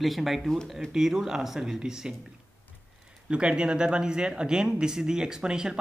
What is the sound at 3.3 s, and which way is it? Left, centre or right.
Speech, centre.